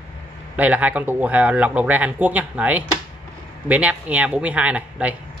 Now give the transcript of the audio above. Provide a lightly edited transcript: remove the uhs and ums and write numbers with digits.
Đây là hai con tụ lọc đầu ra Hàn Quốc nhá. Đấy. BNF E42 này, đây.